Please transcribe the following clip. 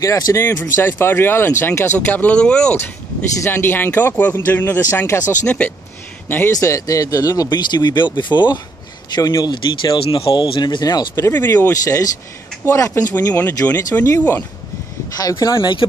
Good afternoon from South Padre Island, sandcastle capital of the world. This is Andy Hancock. Welcome to another Sandcastle Snippet. Now here's the little beastie we built before, showing you all the details and the holes and everything else. But everybody always says, what happens when you want to join it to a new one? How can I make a